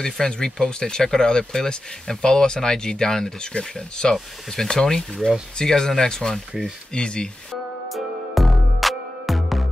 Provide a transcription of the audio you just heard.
With your friends, repost it, check out our other playlists, and follow us on IG down in the description. So, it's been Tony. Russ. See you guys in the next one. Peace. Easy.